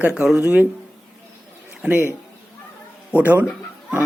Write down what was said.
કરવો જોઈએ અને.